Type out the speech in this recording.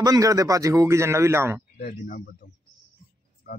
बंद कर दे, पाछी होगी जन नवी लावां। दे दिन बताऊं।